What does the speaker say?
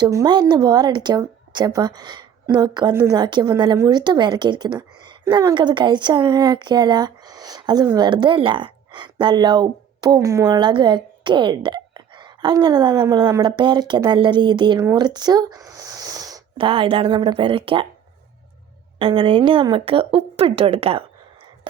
ചുമ്മാ ഇരുന്ന് ബോറടിച്ചപ്പോൾ വന്ന് നോക്കിയപ്പോൾ നല്ല മുഴുത്ത പേരയ്ക്ക ഇരിക്കുന്നു. എന്നാൽ നമുക്കത് കഴിച്ചാൽ നോക്കിയാലോ? അത് വെറുതെ അല്ല, നല്ല ഉപ്പും മുളകും ഒക്കെ ഉണ്ട്. അങ്ങനെ നമ്മൾ നമ്മുടെ പേരയ്ക്ക നല്ല രീതിയിൽ മുറിച്ചു. ഇതാണ് നമ്മുടെ പേരയ്ക്ക. അങ്ങനെ ഇനി നമുക്ക് ഉപ്പിട്ട് കൊടുക്കാം.